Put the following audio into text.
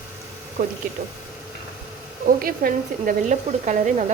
கொதிக்கட்டும். Okay friends, இந்த வெள்ளைப்பூடு கலரே நல்லா.